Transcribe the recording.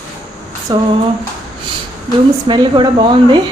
So room smell కూడా బాగుంది.